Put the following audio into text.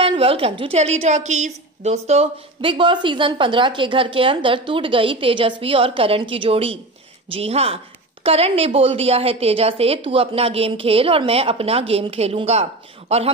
And welcome to Telly Talkies. दोस्तों, big boss season 15 के घर के अंदर टूट गई तेजस्वी और करण की जोड़ी। जी हाँ, करण ने बोल दिया है तेजा से, तू अपना गेम खेल और मैं अपना गेम खेलूंगा। और हम।